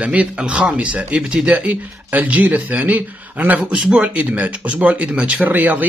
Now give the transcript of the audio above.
التلاميذ الخامسة ابتدائي الجيل الثاني. رانا في أسبوع الإدماج، أسبوع الإدماج في الرياضيات.